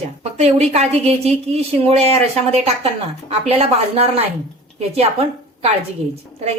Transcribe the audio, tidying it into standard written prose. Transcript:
फक्त एवढी काळजी घ्यायची की शिंगोळ्या या रशामध्ये टाकताना आपल्याला भाजणार नाही याची आपण काळजी घ्यायची. तर.